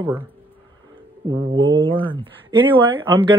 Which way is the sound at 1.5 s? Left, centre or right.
Right.